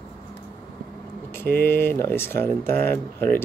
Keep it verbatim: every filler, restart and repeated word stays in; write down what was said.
Okay, now it's current time. Already.